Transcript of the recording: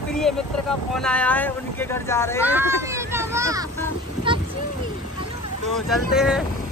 प्रिय मित्र का फोन आया है, उनके घर जा रहे हैं, तो चलते हैं।